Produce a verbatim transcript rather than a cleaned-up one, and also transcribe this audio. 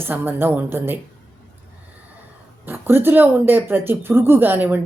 సంబంధం ఉంటుంది. ప్రకృతిలో ఉండే ప్రతి పురుగు కానివ్వండి.